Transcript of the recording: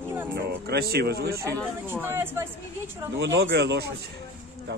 Ну, красиво звучит. Начиная с 8 вечера. Двуногая лошадь. Там.